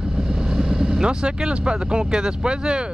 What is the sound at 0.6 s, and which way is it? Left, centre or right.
Speech, centre.